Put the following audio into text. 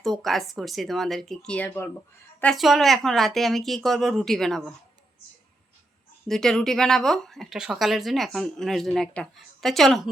কাজ করছি, তোমাদেরকে কি আর বলবো। তা চলো এখন রাতে আমি কি করব, রুটি বানাবো, দুইটা রুটি বানাবো, একটা সকালের জন্য, এখনের জন্য একটা। তা চলো।